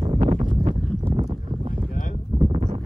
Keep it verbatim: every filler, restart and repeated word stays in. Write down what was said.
Go.